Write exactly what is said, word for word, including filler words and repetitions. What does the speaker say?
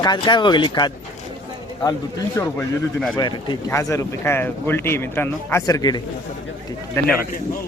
खाद काय बघली खाद? काल तू तीनशे रुपये गेली होती ना. बरं, ठीक आहे. हजार रुपये काय गोल्टी आहे मित्रांनो, असर केले. ठीक, धन्यवाद.